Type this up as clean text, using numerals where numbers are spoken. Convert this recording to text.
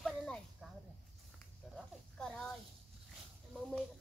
ប៉ុណ្ណេះ កើតហើយ កើតហើយមើលមេ។